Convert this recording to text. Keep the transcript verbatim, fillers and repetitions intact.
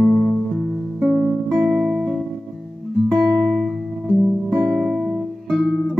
(no speech)